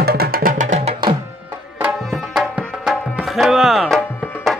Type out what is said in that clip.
Xewa.